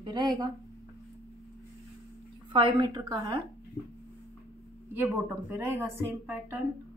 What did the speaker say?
पे रहेगा, 5 मीटर का है। ये बॉटम पे रहेगा सेम पैटर्न।